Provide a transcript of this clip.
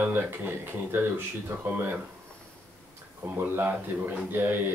Che in Italia è uscito come con Bollati, Boringhieri.